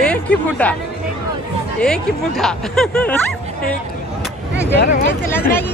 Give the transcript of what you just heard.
एक ही फूटा, एक ही फूटा, एक। जैसे लग रहा है।